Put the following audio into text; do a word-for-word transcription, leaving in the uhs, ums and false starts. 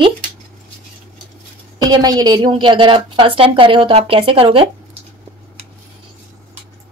के लिए मैं ये ले रही हूँ कि अगर आप फर्स्ट टाइम कर रहे हो तो आप कैसे करोगे।